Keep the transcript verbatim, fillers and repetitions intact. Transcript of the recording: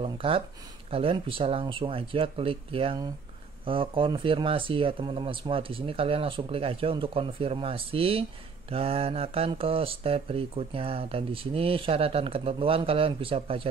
Lengkap, kalian bisa langsung aja klik yang eh, konfirmasi ya teman-teman semua. Di sini kalian langsung klik aja untuk konfirmasi dan akan ke step berikutnya. Dan di sini syarat dan ketentuan kalian bisa baca.